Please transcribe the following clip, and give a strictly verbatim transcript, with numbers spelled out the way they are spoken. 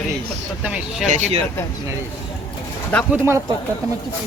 Prathamesh Shelke Prathamesh. दाखवू तुम्हाला प्र- प्रथमेशची.